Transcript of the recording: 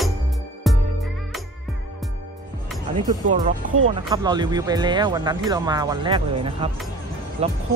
อันนี้คือตัว Rocco นะครับเรารีวิวไปแล้ววันนั้นที่เรามาวันแรกเลยนะครับ Rocco.